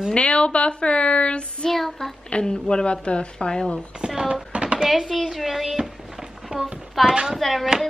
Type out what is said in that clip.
Nail buffers. Nail buffers. And what about the file? So there's these really cool files that are really